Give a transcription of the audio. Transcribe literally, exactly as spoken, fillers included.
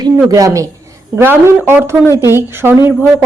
বিভিন্ন গ্রামে। গ্রামীণ অর্থনৈতিক স্বনির্ভর।